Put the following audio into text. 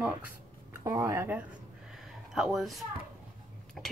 Mark's alright, I guess. That was.